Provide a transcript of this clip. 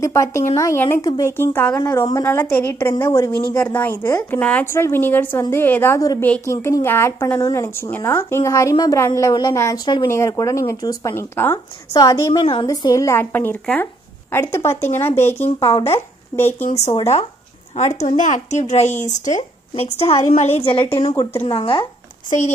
இது பார்த்தீங்கன்னா எனக்கு பேக்கிங்காக நான் ரொம்ப நாளாக தேடிட்டு இருந்த ஒரு வினிகர் தான் இது. நேச்சுரல் வினிகர்ஸ் வந்து ஏதாவது ஒரு பேக்கிங்க்கு நீங்கள் ஆட் பண்ணணும்னு நினச்சிங்கன்னா நீங்கள் ஹரிமா பிராண்டில் உள்ள நேச்சுரல் வினிகர் கூட நீங்கள் சூஸ் பண்ணிக்கலாம். ஸோ அதையுமே நான் வந்து சேலில் ஆட் பண்ணியிருக்கேன். அடுத்து பார்த்தீங்கன்னா baking powder, baking soda, அடுத்து வந்து active try east, next ஹரிமாலேயே ஜெலட்டினும் கொடுத்துருந்தாங்க. ஸோ இது